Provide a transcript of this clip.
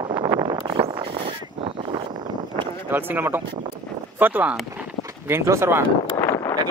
Ball single மட்டும். Fourth one again closer one.